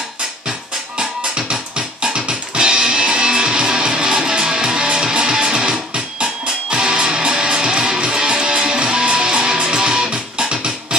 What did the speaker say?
(no speech)